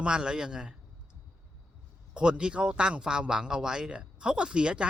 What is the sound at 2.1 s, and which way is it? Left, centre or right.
Speech, centre.